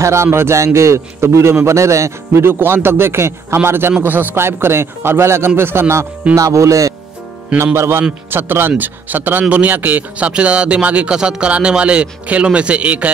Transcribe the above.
हैरान रह जाएंगे। तो वीडियो में बने रहें, वीडियो को अंत तक देखें, हमारे चैनल को सब्सक्राइब करें और bell icon press करना ना भूलें। नंबर 1, शतरंज। शतरंज दुनिया के सबसे ज़्यादा दिमागी कसरत कराने वाले खेलों में से एक है।